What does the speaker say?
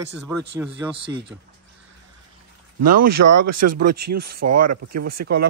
Esses brotinhos de Oncidium. Não joga seus brotinhos fora, porque você coloca